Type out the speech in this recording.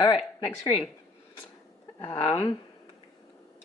All right, next screen.